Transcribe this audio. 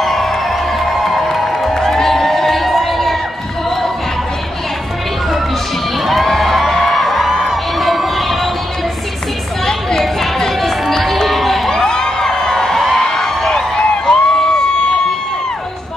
Number 34, your co-captain, we got Pretty Kurt Machine. And the one and only number 669, your captain is Nikki Adams. Coach.